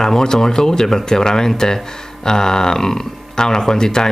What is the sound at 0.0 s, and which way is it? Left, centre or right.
Speech, centre.